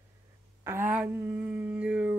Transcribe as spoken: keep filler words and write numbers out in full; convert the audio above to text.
And.